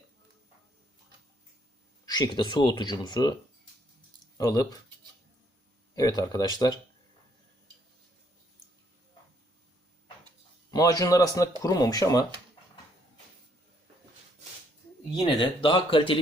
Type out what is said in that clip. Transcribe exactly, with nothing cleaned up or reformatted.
Şu şekilde soğutucumuzu alıp, evet arkadaşlar, macunlar aslında kurumamış ama yine de daha kaliteli.